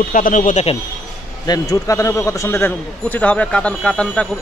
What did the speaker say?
Jute কাতানের উপর দেখেন, দেন jute কাতানের উপর কত সুন্দর দেখেন, কুচিটা হবে কাতানটা খুব।